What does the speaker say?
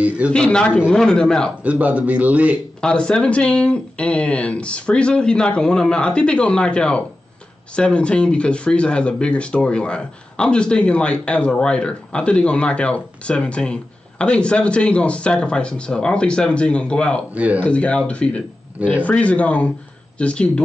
He knocking one of them out. It's about to be lit. Out of 17 and Frieza, he knocking one of them out. I think they gonna knock out 17 because Frieza has a bigger storyline. I'm just thinking like as a writer, I think they gonna knock out 17. I think 17 gonna sacrifice himself. I don't think 17 gonna go out because he got out defeated. Yeah. And Frieza gonna just keep doing.